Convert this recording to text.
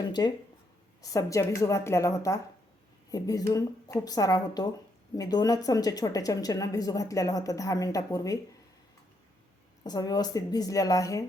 चमचे सब्जा भिजू घातलेला होता. हे भिजून खूप सारा होतो. मी 2च चमचे छोट्या चमच्यानं भिजू घातलेला होता 10 मिनटापूर्वी. असा व्यवस्थित भिजलेला आहे.